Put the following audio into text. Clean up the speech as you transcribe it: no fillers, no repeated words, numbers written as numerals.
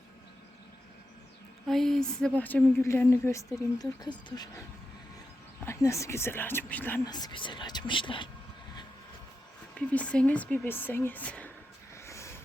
Ay size bahçemin güllerini göstereyim. Dur kız dur. Ay nasıl güzel açmışlar, nasıl güzel açmışlar. Bir bilseniz, bir bilseniz.